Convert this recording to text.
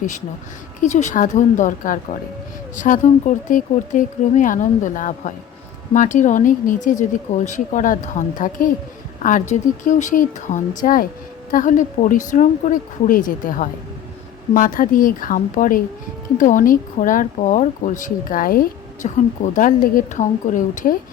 কৃষ্ণ, কিছু সাধন দরকার করে। সাধন করতে করতে ক্রমে আনন্দ লাভ হয়। মাটির অনেক নিচে যদি কলসি করা ধন থাকে, আর যদি কেউ সেই ধন চায়, তাহলে পরিশ্রম করে খুঁড়ে যেতে হয়। মাথা দিয়ে ঘাম পড়ে, কিন্তু অনেক খোঁড়ার পর কলসির গায়ে যখন কোদাল লেগে ঠং করে উঠে।